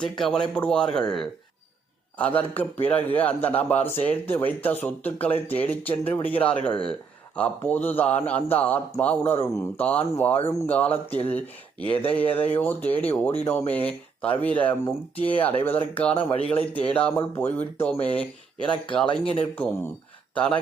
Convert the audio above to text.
கவலைப்படுவார்கள். அதற்கு பிறகு அந்த நபர் சேர்த்து வைத்த சொத்துக்களை தேடிச் சென்று விடுகிறார்கள். அப்போதுதான் அந்த ஆத்மா உணரும், தான் வாழும் காலத்தில் எதை எதையோ தேடி ஓடினோமே தவிர முக்தியை அடைவதற்கான வழிகளை தேடாமல் போய்விட்டோமே என கலங்கி நிற்கும்.